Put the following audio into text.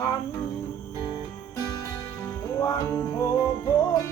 น วันโผล่พ้น